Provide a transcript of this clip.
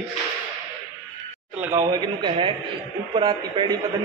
लगाओ है कि नु कह है कि ऊपर आती पैड़ी पता।